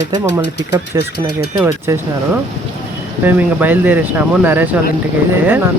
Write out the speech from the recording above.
అయితే మమ్మల్ని పికప్ చేసుకున్నాకైతే వచ్చేసినారు. మేము ఇంకా బయలుదేరేసినాము నరేష్ వాళ్ళ ఇంటికి అయితే.